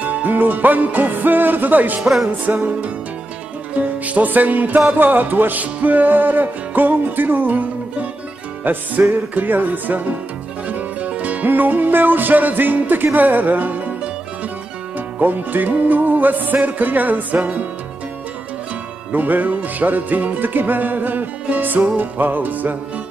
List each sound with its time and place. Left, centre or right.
0.0 s music: right
2.0 s music: centre
2.2 s music: right
4.0 s music: right
15.1 s music: right
19.1 s music: right